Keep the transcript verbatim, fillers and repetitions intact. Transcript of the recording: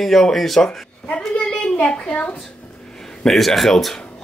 In jou in je zak. Hebben jullie nepgeld? Nee, dit is echt geld.